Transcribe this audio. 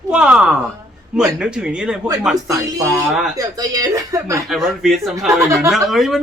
ว้าเหมือนนึกถึงนี่เลยพวกหมัดสายฟ้า เดี๋ยวใจะเย็น เหมือน Iron Fist somehow อย่างนั้นนะเอ้ยมัน